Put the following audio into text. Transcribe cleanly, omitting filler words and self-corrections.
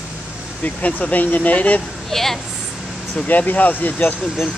Big Pennsylvania native. Yes. So Gabby, how's the adjustment been?